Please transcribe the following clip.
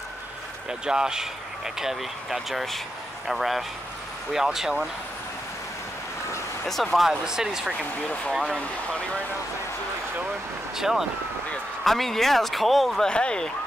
Got Josh, got Kevy, got Jersh, got Rev. We all chilling. It's a vibe. The city's freaking beautiful. I mean, funny right now, chilling. Chilling. I mean, yeah, it's cold, but hey.